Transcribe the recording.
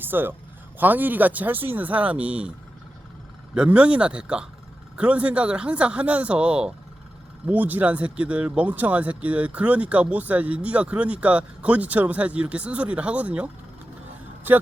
있어요. 광일이 같이 할 수 있는 사람이 몇 명이나 될까? 그런 생각을 항상 하면서 모질한 새끼들, 멍청한 새끼들, 그러니까 못 살지, 네가 그러니까 거지처럼 살지, 이렇게 쓴소리를 하거든요. 제가.